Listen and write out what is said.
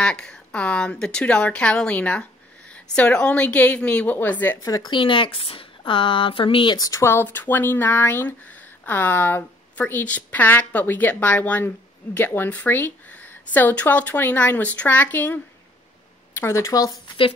The $2 Catalina. So it only gave me, what was it, for the Kleenex? For me, it's $12.29 for each pack, but we get buy one, get one free. So $12.29 was tracking, or the $12.50.